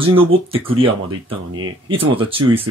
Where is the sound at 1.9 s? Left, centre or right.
Centre.